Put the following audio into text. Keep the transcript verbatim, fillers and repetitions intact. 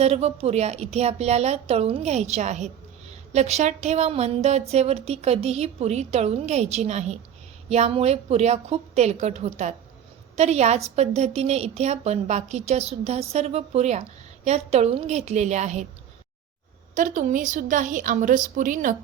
सर्व पुऱ्या इथे आपल्याला तळून घ्यायच्या आहेत. लक्षात ठेवा, मंद आचेवरती कधीही पुरी तळून घ्यायची नाही, यामुळे पुऱ्या खूप तेलकट होतात. तर याच पद्धतीने इथे आपण बाकीच्या सुद्धा सर्व पुऱ्या या तळून घेतलेल्या आहेत. तर तुम्ही सुद्धा ही आमरसपुरी नक्की.